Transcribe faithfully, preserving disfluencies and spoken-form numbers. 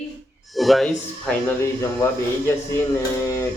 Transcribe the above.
તો guys, finally જમવા બેસી જશે ને.